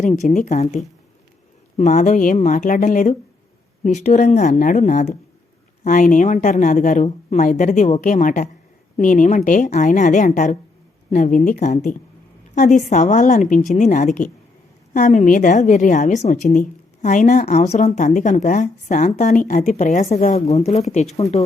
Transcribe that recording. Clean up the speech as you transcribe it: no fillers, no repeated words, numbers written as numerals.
హెచ్చరించింది కాంతి. మాధవ్ ఏం మాట్లాడడం లేదు, నిష్ఠూరంగా అన్నాడు నాదు. ఆయనేమంటారు నాదుగారు, మా ఇద్దరిది ఒకే మాట. నేనేమంటే ఆయన అదే అంటారు, నవ్వింది కాంతి. అది సవాల్లా అనిపించింది నాదికి. ఆమె మీద వెర్రి ఆవేశం వచ్చింది. అయినా అవసరం తంది కనుక శాంతాని అతి ప్రయాసగా గొంతులోకి తెచ్చుకుంటూ.